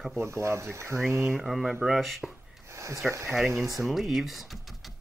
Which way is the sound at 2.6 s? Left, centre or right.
Right.